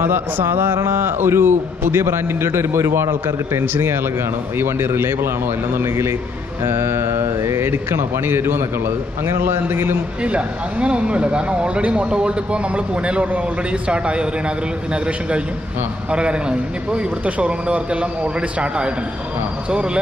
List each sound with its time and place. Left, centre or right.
0.0 s a man's voice: right
3.7 s a man's voice: right
10.2 s speech: right
16.1 s speech: right